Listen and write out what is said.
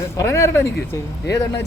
പറഞ്ഞാരടാ എനിക്ക് ഏതെണ്ണ.